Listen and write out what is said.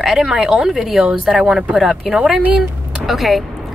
Edit my own videos that I want to put up, you know what I mean? Okay.